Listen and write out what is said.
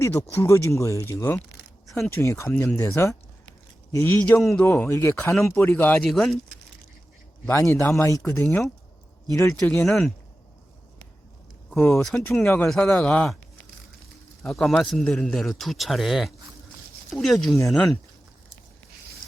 뿌리도 굵어진 거예요, 지금. 선충이 감염돼서. 이 정도 이렇게 가는 뿌리가 아직은 많이 남아 있거든요. 이럴 적에는 그 선충약을 사다가 아까 말씀드린 대로 두 차례 뿌려주면은.